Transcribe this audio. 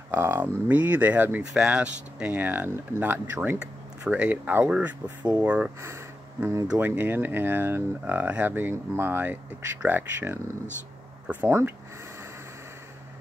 Me, they had me fast and not drink for 8 hours before going in and having my extractions performed.